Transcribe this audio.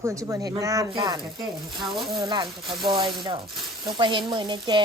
เพิ่นสิเพิ่นเฮ็ดงานร้าน แก้ให้เขา เออ ร้านเขาบอยพี่น้อง ลงไปเห็นมื้อในแจ